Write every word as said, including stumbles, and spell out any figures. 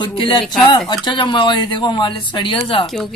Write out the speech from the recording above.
खुद के लिए अच्छा अच्छा जमा हुआ। ये देखो हमारे सड़ियल सा। क्योंकि।